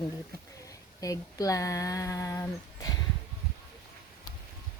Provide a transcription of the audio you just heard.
Dito. Eggplant.